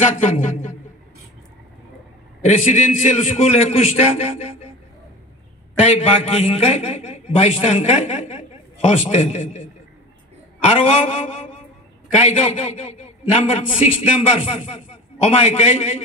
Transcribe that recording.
Tongo. Residential school 21ta, tai baki hingkai 22ta hingkai hostel. Aro kaidok number 6 number omai kai.